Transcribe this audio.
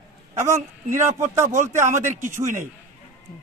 এবং নিরাপত্তা বলতে আমাদের কিছুই নেই।